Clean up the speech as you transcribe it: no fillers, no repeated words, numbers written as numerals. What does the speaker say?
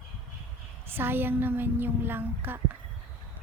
Sayang naman yung langka.